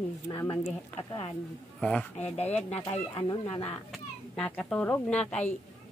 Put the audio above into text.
Mamanggi akan. Ha? Ayad-ayad na kay ano na nakaturog na kay.